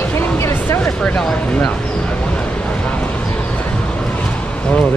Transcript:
Can't even get a soda for $1. No. Oh,